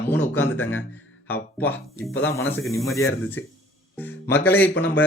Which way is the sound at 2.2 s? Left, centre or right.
Centre.